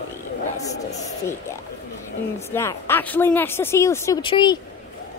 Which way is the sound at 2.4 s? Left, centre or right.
Centre.